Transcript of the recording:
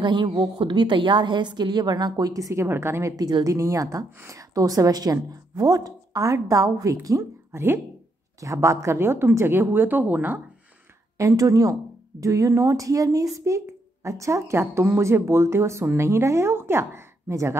कहीं वो खुद भी तैयार है इसके लिए, वरना कोई किसी के भड़काने में इतनी जल्दी नहीं आता। तो Sebastian, what art thou waking? अरे क्या बात कर रहे हो, तुम जगे हुए तो हो ना। Antonio, do you not hear me speak? अच्छा, क्या तुम मुझे बोलते हुए सुन नहीं रहे हो क्या? मैं जगा।